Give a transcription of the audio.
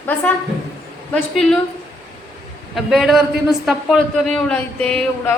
बसा, बस पिल्लू. बेडवरती नुसता पळतो ना एवढा इथे एवढा.